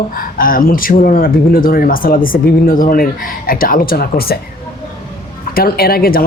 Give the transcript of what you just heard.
মুন্সি মৌলানারা বিভিন্ন ধরনের মাসালা দিচ্ছে, বিভিন্ন ধরনের একটা আলোচনা করছে। কারণ এর আগে জামাত।